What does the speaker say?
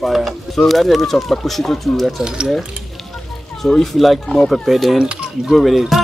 Fire. So we add a bit of kpakpo shito to it, yeah. So if you like more pepper, then you go with it.